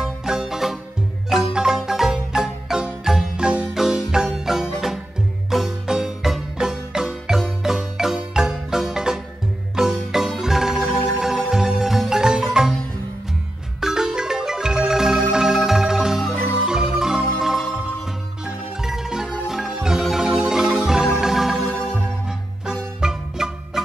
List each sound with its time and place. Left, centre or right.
0.0 s music: centre
1.3 s marimba: centre
5.5 s music: centre
13.7 s marimba: centre
18.4 s music: centre
22.7 s music: centre